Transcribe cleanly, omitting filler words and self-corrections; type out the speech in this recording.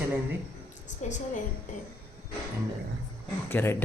ఏంది? స్పెషల్ ఏం లేదు. ఏం లేదా? Okay, right.